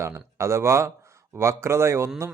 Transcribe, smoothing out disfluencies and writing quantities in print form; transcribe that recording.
അഥവാ വക്രതയൊന്നും.